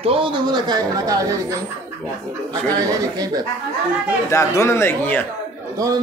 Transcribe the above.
Todo mundo na acarajé de quem? Acarajé de quem, Beto? Da Dona Neguinha. Dona